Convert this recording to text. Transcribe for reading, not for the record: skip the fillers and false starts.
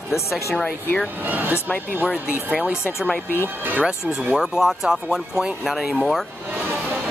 This section right here, this might be where the family center might be. The restrooms were blocked off at one point, not anymore.